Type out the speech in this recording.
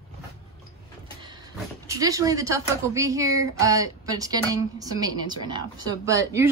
Traditionally, the Toughbook will be here, but it's getting some maintenance right now. But usually